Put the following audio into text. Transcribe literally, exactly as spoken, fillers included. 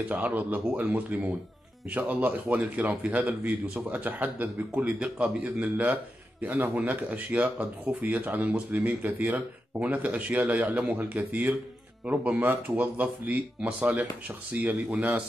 يتعرض له المسلمون. إن شاء الله إخواني الكرام، في هذا الفيديو سوف أتحدث بكل دقة بإذن الله، لأن هناك أشياء قد خفيت عن المسلمين كثيرا، وهناك أشياء لا يعلمها الكثير، ربما توظف لمصالح شخصية لأناس.